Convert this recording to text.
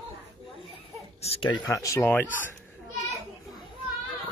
Escape hatch lights.